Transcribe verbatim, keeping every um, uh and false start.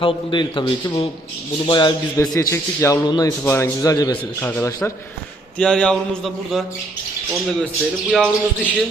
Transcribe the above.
Kalıplı değil tabii ki. Bu bunu bayağı biz besiye çektik. Yavruluğundan itibaren güzelce besledik arkadaşlar. Diğer yavrumuz da burada. Onu da gösterelim. Bu yavrumuz dişi.